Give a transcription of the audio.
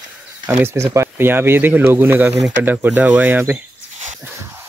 हम इसमें से पानी, तो यहाँ पे ये देखो लोगों ने काफ़ी ने खड्डा खोदा हुआ है यहाँ पे।